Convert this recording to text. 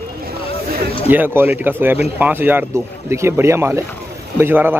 यह क्वालिटी का सोयाबीन 5002। देखिए बढ़िया माल है, भिजवारा।